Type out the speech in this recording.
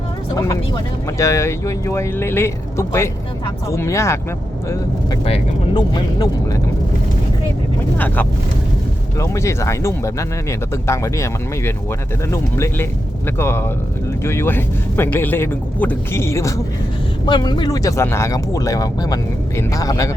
รู้สึกว่าขับดีกว่าเดิม มันจะย้วยๆเละๆตุ้มเป๊ะ เติม32 คุมยากนะเออแปลกๆมันนุ่มไหมมันนุ่มแหละแต่มัน เครียดไป ไม่น่าขับ เราไม่ใช่สายนุ่มแบบนั้นนะเนี่ยแต่ตึงตังแบบนี้มันไม่เวียนหัวนะแต่ถ้านุ่มเละๆแล้วก็ย้วยๆแม่งเละๆมึงกูพูดถึงขี้หรือเปล่า ไม่มันไม่รู้จะสรรหาคำพูดอะไรมาให้มันเห็นภาพนะ